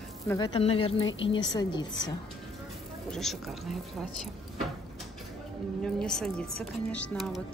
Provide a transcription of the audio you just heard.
Но в этом, наверное, и не садится. Тоже шикарное платье. В нем не садится, конечно, а вот.